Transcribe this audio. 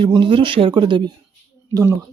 বন্ধুদেরও শেয়ার করে দেবে। ধন্যবাদ।